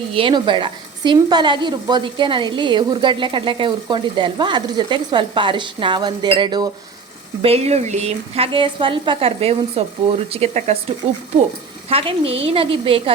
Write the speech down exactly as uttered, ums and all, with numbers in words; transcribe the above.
ಏನು ಬೇಡ. ಸಿಂಪಲಾಗಿ ರುಬ್ಬೋದಕ್ಕೆ ನಾನಿಲ್ಲಿ ಹುರ್ಗಡ್ಲೆ ಕಡಲೆಕಾಯಿ ಹುರ್ಕೊಂಡಿದ್ದೆ ಅಲ್ವಾ, ಅದ್ರ ಜೊತೆಗೆ ಸ್ವಲ್ಪ ಅರಿಶಿನ, ಒಂದೆರಡು ಬೆಳ್ಳುಳ್ಳಿ, ಹಾಗೆ ಸ್ವಲ್ಪ ಕರಿಬೇವಿನ ಸೊಪ್ಪು, ರುಚಿಗೆ ತಕ್ಕಷ್ಟು ಉಪ್ಪು, ಹಾಗೆ ಮೇಯ್ನಾಗಿ ಬೇಕಾ.